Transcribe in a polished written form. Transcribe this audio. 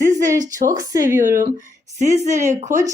Sizleri çok seviyorum. Sizleri koca